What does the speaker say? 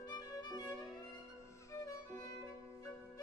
(no speech)